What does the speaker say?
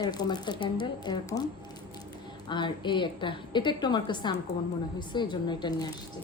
এরকম একটা ক্যান্ডেল এরকম, আর এই একটা, এটা একটু আমার কাছে আনকমন মনে হয়েছে, এই জন্য এটা নিয়ে আসছি।